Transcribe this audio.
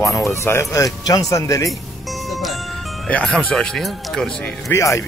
طبعا هو السائق. كم صندلي؟ يعني 25 كرسي VIP.